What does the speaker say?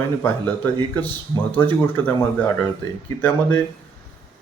पाहिलं तर एकच महत्त्वाची गोष्ट त्यामध्ये आढळते की त्यामध्ये.